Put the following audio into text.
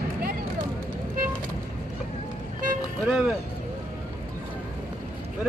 Berebe.